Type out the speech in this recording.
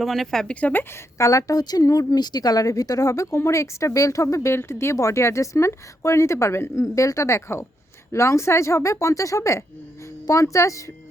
মানের ফ্যাব্রিক্স হবে। কালারটা হচ্ছে নুড মিষ্টি কালারের ভিতরে হবে। কোমরে এক্সট্রা বেল্ট হবে, বেল্ট দিয়ে বডি অ্যাডজাস্টমেন্ট করে নিতে পারবেন। বেল্টটা দেখাও। লং সাইজ হবে, 50 হবে, 50।